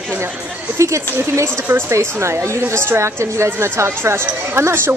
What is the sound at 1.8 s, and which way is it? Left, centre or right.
Speech, right.